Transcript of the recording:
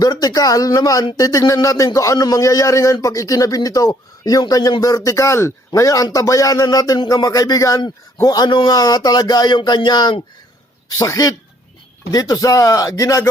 Vertical naman, titignan natin kung ano mangyayari ngayon pag ikinabit nito yung kanyang vertical. Ngayon, antabayanan natin, mga kaibigan, kung ano nga talaga yung kanyang sakit dito sa ginagawa.